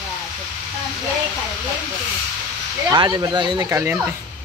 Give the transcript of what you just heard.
Viene caliente. Ah, de verdad viene caliente.